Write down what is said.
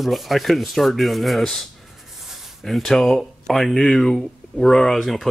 But I couldn't start doing this until I knew where I was going to put.